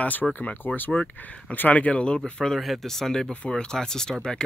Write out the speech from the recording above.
Classwork and my coursework. I'm trying to get a little bit further ahead this Sunday before classes start back